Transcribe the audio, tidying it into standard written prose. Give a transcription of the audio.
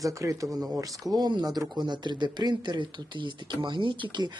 Закрито воно оргсклом, надруковано на 3D принтери, тут є такі магнітики.